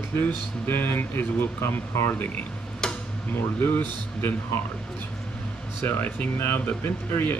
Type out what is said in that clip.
Loose, then it will come hard again. More loose, then hard. So I think now the bent area.